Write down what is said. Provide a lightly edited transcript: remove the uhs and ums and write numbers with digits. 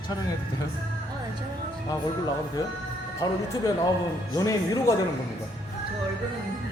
촬영해도 돼요? 아, 네, 촬영하시죠. 아, 얼굴 나가도 돼요? 바로 유튜브에 나오면 연예인 1호가 되는 겁니다. 저 얼굴은.